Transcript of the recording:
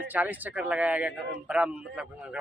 40 चक्कर लगाया गया बड़ा मतलब।